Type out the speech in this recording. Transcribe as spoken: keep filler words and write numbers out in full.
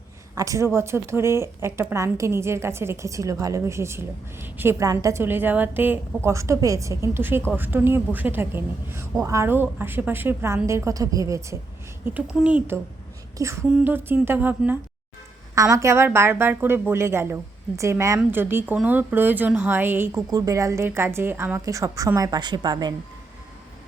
আঠেরো বছর ধরে একটা প্রাণকে নিজের কাছে রেখেছিল, ভালোবেসেছিল। সেই প্রাণটা চলে যাওয়াতে ও কষ্ট পেয়েছে, কিন্তু সেই কষ্ট নিয়ে বসে থাকেনি। ও আরও আশেপাশের প্রাণদের কথা ভেবেছে। এটুকুনিই তো, কি সুন্দর চিন্তাভাবনা। আমাকে আবার বারবার করে বলে গেল যে ম্যাম, যদি কোনো প্রয়োজন হয় এই কুকুর বেড়ালদের কাজে আমাকে সবসময় পাশে পাবেন।